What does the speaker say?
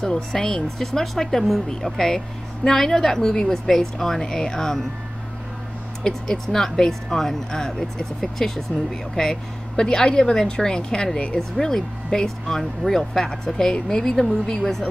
Little sayings, just much like the movie, okay? Now, I know that movie was based on a, it's not based on, it's a fictitious movie, okay? But the idea of a Manchurian Candidate is really based on real facts, okay? Maybe the movie was a